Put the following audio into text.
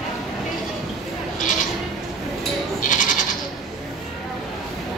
(no speech)